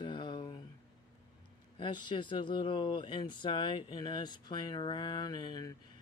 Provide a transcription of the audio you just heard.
So that's just a little insight in us playing around and